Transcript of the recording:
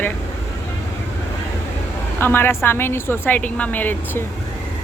અમારા સામેની સોસાયટીમાં મેરેજ છે.